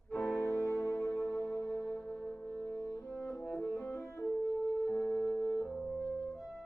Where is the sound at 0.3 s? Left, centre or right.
Left.